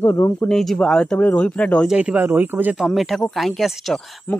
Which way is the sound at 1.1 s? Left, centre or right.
Left.